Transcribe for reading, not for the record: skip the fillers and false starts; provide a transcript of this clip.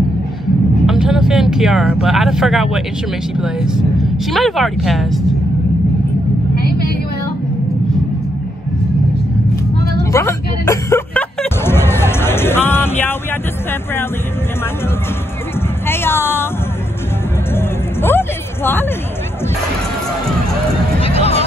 I'm trying to fan Kiara, but I forgot what instrument she plays. She might have already passed. Hey, Manuel. Y'all, we at this pep rally in my hood. Hey, y'all. Ooh, this quality.